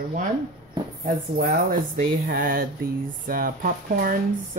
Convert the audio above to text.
One, as well as they had these popcorns.